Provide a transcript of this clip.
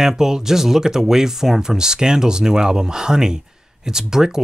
Example, just look at the waveform from Scandal's new album, Honey. It's brick.